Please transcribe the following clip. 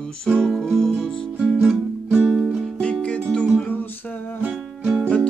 Tus ojos y que tu blusa.